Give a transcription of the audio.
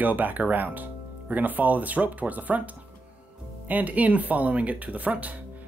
Go back around. We're going to follow this rope towards the front, and in following it to the front,